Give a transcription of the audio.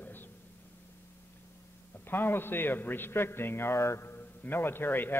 The policy of restricting our military